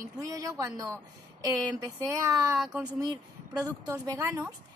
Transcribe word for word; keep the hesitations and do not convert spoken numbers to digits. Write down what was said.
Incluyo yo cuando eh, empecé a consumir productos veganos.